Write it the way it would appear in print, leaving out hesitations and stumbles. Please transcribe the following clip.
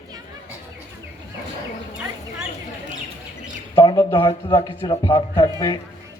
তার মধ্যে হয়তো কিছুটা ফাঁক থাকবে।